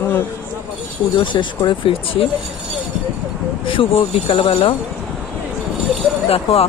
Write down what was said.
পুজো শেষ করে ফিরছি। শুভ বিকালবেলা। দেখো।